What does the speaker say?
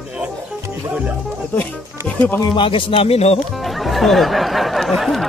Ito yung panghimagas namin, oh. Oh.